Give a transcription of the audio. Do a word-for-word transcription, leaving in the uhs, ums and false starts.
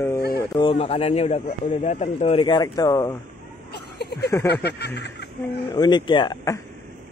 Tuh, tuh makanannya udah udah datang tuh di kerek tuh. Unik ya.